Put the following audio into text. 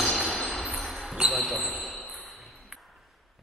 Iván Csaba.